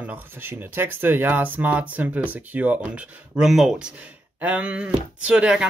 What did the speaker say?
Noch verschiedene Texte, ja, Smart, Simple, Secure und Remote. Zu der